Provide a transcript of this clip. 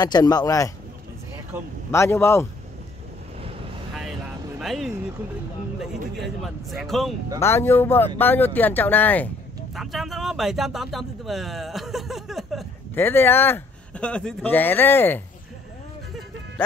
Trần Mộng này. Bao nhiêu bông? Hay là mười mấy không để ý cái kia nhưng mà rẻ không? Bao nhiêu tiền chậu này? 800, 700, 800 thì mà. Thế thì à? Rẻ thế.